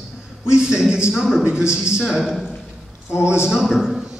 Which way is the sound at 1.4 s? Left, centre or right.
Centre.